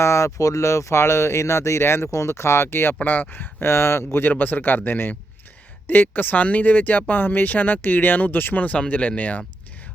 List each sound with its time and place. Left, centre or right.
0.0 s speech: left
3.0 s speech: left
3.7 s speech: left